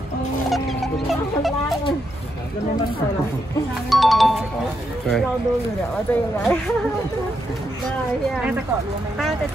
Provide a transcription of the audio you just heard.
เราดูอยู่เดี๋ยวว่าจะยังไง ได้พี่ แม่จะเกาะรั้วไหม ป้าจะ